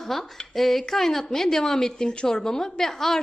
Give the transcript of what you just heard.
Daha kaynatmaya devam ettim çorbamı ve